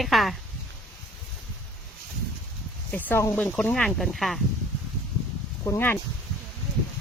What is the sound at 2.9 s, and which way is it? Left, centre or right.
Speech, left.